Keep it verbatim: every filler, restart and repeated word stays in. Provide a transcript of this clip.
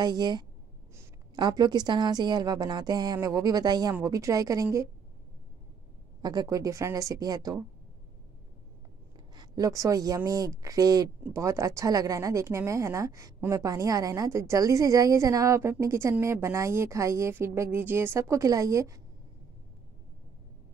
ये आप लोग किस तरह से ये हलवा बनाते हैं, हमें वो भी बताइए, हम वो भी ट्राई करेंगे अगर कोई डिफरेंट रेसिपी है तो। Look so yummy, great, बहुत अच्छा लग रहा है ना देखने में, है ना, मुँह में पानी आ रहा है ना। तो जल्दी से जाइए जनाब, अपने अपने किचन में बनाइए, खाइए, फीडबैक दीजिए, सबको खिलाइए।